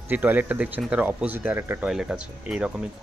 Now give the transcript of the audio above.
যে টয়লেটটা দেখছেন তার অপোজিটে আর একটা টয়লেট আছে, এইরকমই।